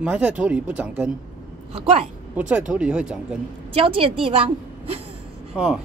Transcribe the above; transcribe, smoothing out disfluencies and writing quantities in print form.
埋在土里不长根，好怪。不在土里会长根。交界的地方。哦。